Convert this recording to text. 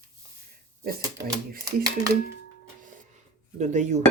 Висипаю їх всі сюди. Додаю.